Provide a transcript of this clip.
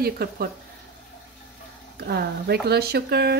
You could put regular sugar.